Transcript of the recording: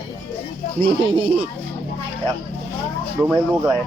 นี่นี่แอบรู้ไหมลูกอะไร